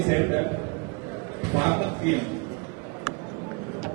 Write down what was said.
Said that former CM.